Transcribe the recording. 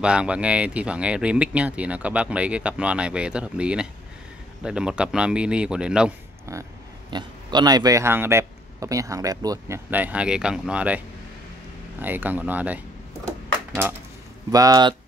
Vàng và nghe thi thoảng nghe remix nhá, thì là các bác lấy cái cặp loa này về rất hợp lý này. Đây là một cặp loa mini của Denon. Nhá. Con này về hàng đẹp, các bác nhá, hàng đẹp luôn nhá. Đây hai cái căng của loa đây. Hai cái căng của loa đây. Đó. Và